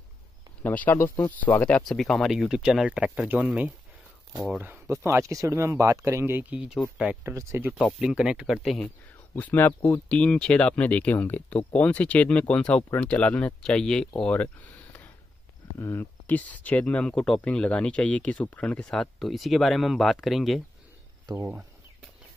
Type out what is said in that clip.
नमस्कार दोस्तों, स्वागत है आप सभी का हमारे YouTube channel tractor zone में। और दोस्तों आज के वीडियो में हम बात करेंगे कि जो ट्रैक्टर से जो टॉपलिंग कनेक्ट करते हैं उसमें आपको तीन छेद आपने देखे होंगे, तो कौन से छेद में कौन सा उपकरण चलाना चाहिए और किस छेद में हमको टॉपलिंग लगानी चाहिए किस उपकरण के साथ, तो इसी के बारे में हम बात करेंगे। तो